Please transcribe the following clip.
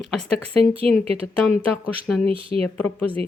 Астаксантінки, то там також на них є пропозиції.